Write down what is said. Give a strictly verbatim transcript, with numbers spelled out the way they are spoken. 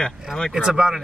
I like Robert It's about an